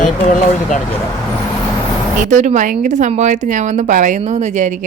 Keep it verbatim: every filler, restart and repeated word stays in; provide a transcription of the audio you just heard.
ഇപ്പോൾ വെള്ളം ഒഴിച്ച് കാണിച്ചു തരാം. ഇതൊരു ഭയങ്കര സംഭവമായിട്ട് ഞാൻ വന്ന് പറയുന്നു എന്ന് വിചാരിക്കും.